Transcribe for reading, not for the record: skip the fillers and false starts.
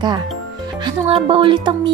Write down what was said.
Ano nga ba ulit ang